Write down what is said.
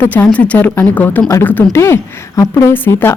chance ఇచ్చారు అని గౌతమ్ అడుగుతుంటే అప్పుడే సీత